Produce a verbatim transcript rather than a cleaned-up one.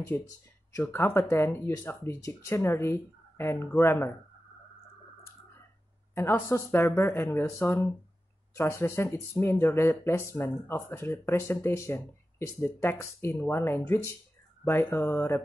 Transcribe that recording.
Language through competent use of the dictionary and grammar. And also Sperber and Wilson, translation it's mean the replacement of a representation is the text in one language by a.